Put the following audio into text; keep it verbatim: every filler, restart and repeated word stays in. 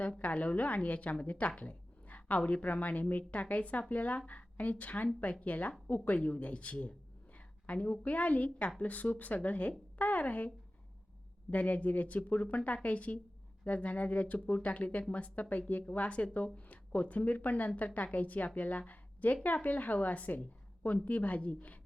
कालवलं आणि याच्यामध्ये टाकलं आहे. आवडीप्रमाणे मीठ टाकायचं आपल्याला आणि छानपैकी याला उकळी येऊ द्यायची आहे. आणि उकळी आली की आपलं सूप सगळं हे तयार आहे. धन्या जिऱ्याची पूड पण टाकायची. जर धन्या जिऱ्याची पूड टाकली तर एक मस्तपैकी एक वास येतो. कोथिंबीर पण नंतर टाकायची आपल्याला. जे काही आपल्याला हवं असेल कोणती भाजी.